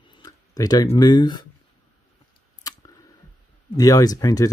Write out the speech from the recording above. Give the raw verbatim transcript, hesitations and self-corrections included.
They don't move. The eyes are painted.